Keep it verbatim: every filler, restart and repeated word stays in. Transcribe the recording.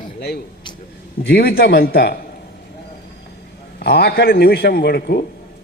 జీవితం అంతా ఆఖరి నిమిషం వరకు.